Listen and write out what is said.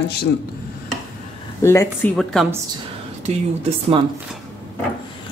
Let's see what comes to you this month.